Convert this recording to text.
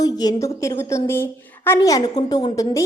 ఎందుకు తిరుగుతుంది అని అనుకుంటూ ఉంటుంది.